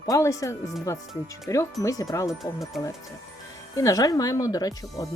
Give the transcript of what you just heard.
З 24 ми зібрали повну колекцію. І, на жаль, маємо, до речі, одну.